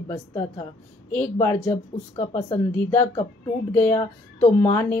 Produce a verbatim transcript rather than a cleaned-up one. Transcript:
बजता था। एक बार जब उसका पसंदीदा कप टूट गया तो माँ ने।